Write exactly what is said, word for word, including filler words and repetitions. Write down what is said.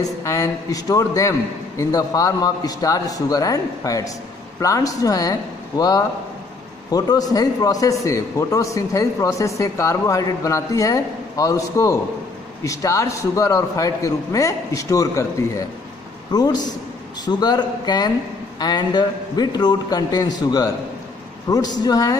And store them in the form of starch, sugar and fats. Plants जो हैं वह photosynthesis process से photosynthesis process से carbohydrate बनाती है और उसको स्टार्च, शुगर और फैट के रूप में स्टोर करती है। Fruits, sugar cane and beetroot contain sugar. Fruits जो हैं।